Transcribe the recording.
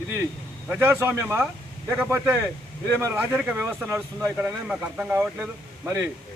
ఇది ప్రజాస్వామ్యమా లేకపోతే ఇదేమైనా రాజరిక వ్యవస్థ నడుస్తుందా ఇక్కడ అనేది మాకు అర్థం కావట్లేదు. మరి.